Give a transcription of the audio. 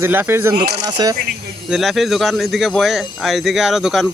জিলাপির যেন দোকান আছে, জিলাপির দোকান এদিকে বয়, আর এদিকে আরো দোকান।